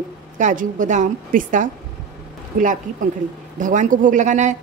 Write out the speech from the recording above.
काजू, बादाम, पिस्ता, गुलाब की पंखुड़ी। भगवान को भोग लगाना है।